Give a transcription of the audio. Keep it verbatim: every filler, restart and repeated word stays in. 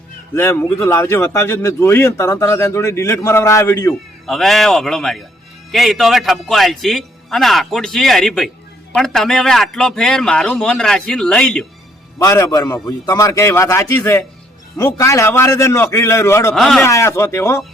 એટલે હું કીધું લાવજે, બતાવજે. મેં જોઈ ને તરત તરત એની જોડે ડિલીટ મરાવરા આ વિડીયો. હવે ઓભળો મારી વાત કે એ તો હવે ઠપકો આલશી અને આકોટશી હરીભાઈ, પણ તમે હવે આટલો ફેર મારું મૌન રાખીને લઈ લ્યો. બરાબર મફુજી, તમારે કઈ વાત સાચી છે. હું કાલ હવારે જ નોકરી લઈ રહ્યો. હેડો, તમે આયા છો તે હો.